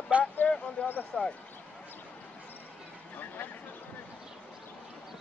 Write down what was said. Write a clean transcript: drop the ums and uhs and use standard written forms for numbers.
Back there on the other side.